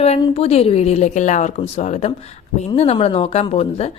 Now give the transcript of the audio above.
പുതിയൊരു വീഡിയോയിലേക്ക് എല്ലാവർക്കും സ്വാഗതം. അപ്പോൾ ഇന്ന് നമ്മൾ നോക്കാൻ പോകുന്നത്